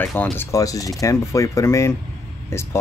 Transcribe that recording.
Brake lines as close as you can before you put them in. This